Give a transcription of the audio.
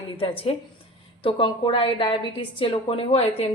લીધા છે. તો કંકોડા એ ડાયાબિટીસ જે લોકોને હોય તેમ.